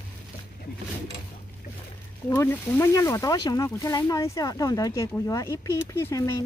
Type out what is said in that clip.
Kuv muab nyiaj luam tau ob xyoos no kuv thiaj li noj xwb, dhau ntawd ces kuv yuav ib phij ib phij me me.